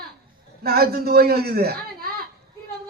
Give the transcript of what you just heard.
நான் அழுத்து வந்து ஓய்வு இருக்குது. ஆமாங்க. திரும்ப.